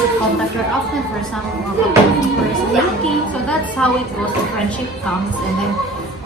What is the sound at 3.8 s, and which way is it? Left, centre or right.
Speech, centre.